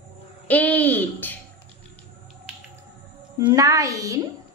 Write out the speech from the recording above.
8, 9.